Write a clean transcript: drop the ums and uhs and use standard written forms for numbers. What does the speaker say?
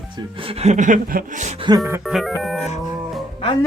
그치. 안녕.